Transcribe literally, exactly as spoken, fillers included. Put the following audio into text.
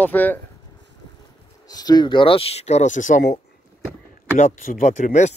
Нов е, стои в гараж, кара се само лятото два-три месеца.